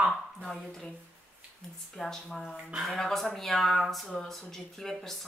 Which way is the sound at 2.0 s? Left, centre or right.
Centre.